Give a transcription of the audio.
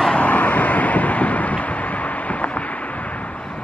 (no speech)